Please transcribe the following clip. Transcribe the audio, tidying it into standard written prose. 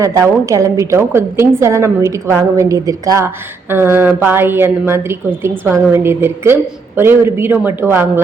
அதாவும் கிளம்பிட்டோம். கொஞ்சம் திங்ஸ் எல்லாம் நம்ம வீட்டுக்கு வாங்க வேண்டியது இருக்கா, பாய் அந்த மாதிரி கொஞ்சம் திங்ஸ் வாங்க வேண்டியது இருக்குது. ஒரே ஒரு பீரோ மட்டும் வாங்கலாம்.